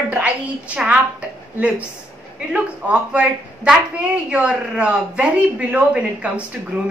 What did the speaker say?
Dry, chapped lips. It looks awkward. That way you're very below when it comes to grooming.